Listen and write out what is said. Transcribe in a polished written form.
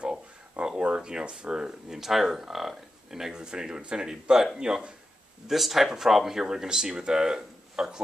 Or for the entire negative infinity to infinity. But this type of problem here we're going to see with our